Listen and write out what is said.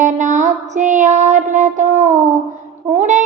నాచ్చియార్లతో.